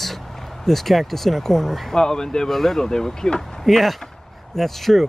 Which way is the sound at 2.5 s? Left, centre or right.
Centre.